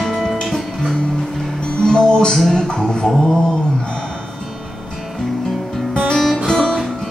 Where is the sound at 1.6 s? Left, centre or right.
Left.